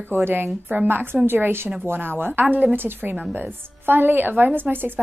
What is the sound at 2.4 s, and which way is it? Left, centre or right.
A woman's voice, right.